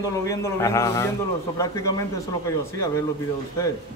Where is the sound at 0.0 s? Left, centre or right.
Centre.